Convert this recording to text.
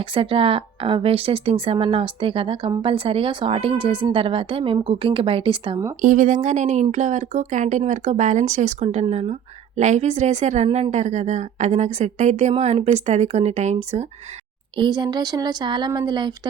Etcetera wastage things ఏమన్నా వస్తాయి కదా, కంపల్సరీగా సార్టింగ్ చేసిన తర్వాతే మేము కుకింగ్కి బయటిస్తాము. ఈ విధంగా నేను ఇంట్లో వరకు, క్యాంటీన్ వరకు బ్యాలెన్స్ చేసుకుంటున్నాను. Life is race a run అంటారు కదా, అది నాకు సెట్ అయిద్దేమో అనిపిస్తుంది కొన్ని టైమ్స్. ఈ జనరేషన్లో చాలామంది లైఫ్ స్టైల్.